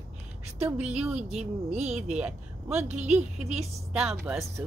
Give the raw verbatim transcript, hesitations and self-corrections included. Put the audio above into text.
Чтоб люди в мире могли Христа вас.